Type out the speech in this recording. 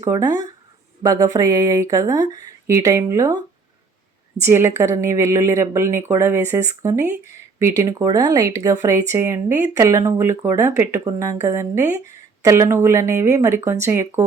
కూడా బాగా ఫ్రై అయ్యాయి కదా. ఈ టైంలో జీలకర్రని, వెల్లుల్లి రెబ్బల్ని కూడా వేసేసుకుని వీటిని కూడా లైట్గా ఫ్రై చేయండి. తెల్ల నువ్వులు కూడా పెట్టుకున్నాం కదండి. తెల్ల నువ్వులు అనేవి మరి కొంచెం ఎక్కువ.